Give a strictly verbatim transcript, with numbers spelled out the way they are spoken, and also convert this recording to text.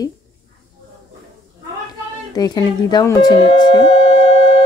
তো এখানে দিদাও মুছে নিচ্ছে।